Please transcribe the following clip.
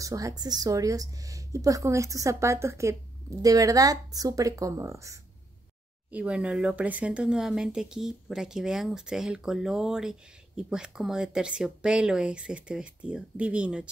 Accesorios y pues con estos zapatos que de verdad súper cómodos. Y bueno, lo presento nuevamente aquí para que vean ustedes el color y pues como de terciopelo es este vestido. Divino.